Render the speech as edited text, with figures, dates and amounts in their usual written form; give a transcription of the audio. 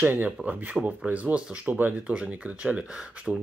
Объемов производства, чтобы они тоже не кричали, что у